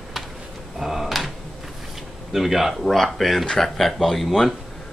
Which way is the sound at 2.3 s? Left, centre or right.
Centre.